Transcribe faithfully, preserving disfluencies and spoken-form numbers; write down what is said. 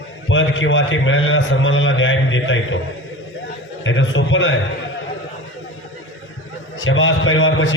पद किंवा ते मिळालेल्या सन्मानाला न्याय देता येतो, नाही तर सोपं नाही. शबास पैलवान.